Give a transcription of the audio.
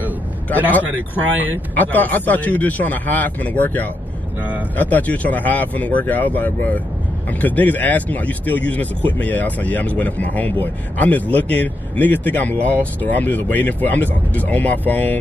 Then I started crying. I thought you were just trying to hide from the workout. Nah. I thought you were trying to hide from the workout. I was like, bro, because niggas asking me, are you still using this equipment? Yeah, I was like, yeah, I'm just waiting for my homeboy. I'm just looking. Niggas think I'm lost or I'm just waiting for. I'm just on my phone.